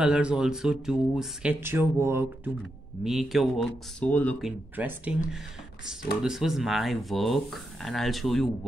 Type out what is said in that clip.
Colors also to sketch your work, to make your work so look interesting. So this was my work, and I'll show you.